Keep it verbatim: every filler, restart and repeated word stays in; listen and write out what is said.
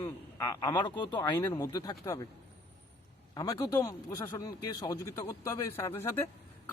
আমারও তো আইনের মধ্যে থাকতে হবে, আমাকেও তো প্রশাসনকে সহযোগিতা করতে হবে সাথে সাথে।